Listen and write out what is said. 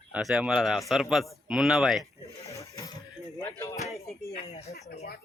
આ છે અમારા સરપંચ મુન્નાભાઈ.